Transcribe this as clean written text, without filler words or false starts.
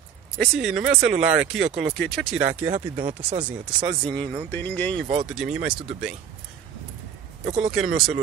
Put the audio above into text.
No meu celular aqui eu coloquei, deixa eu tirar aqui rapidão, eu tô sozinho, hein? Não tem ninguém em volta de mim, mas tudo bem. Eu coloquei no meu celular.